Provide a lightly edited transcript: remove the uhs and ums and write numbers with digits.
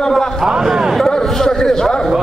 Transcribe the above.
Amen. Kusvakire zvarwo.